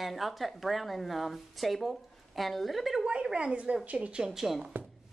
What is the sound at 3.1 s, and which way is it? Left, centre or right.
A woman's voice, right.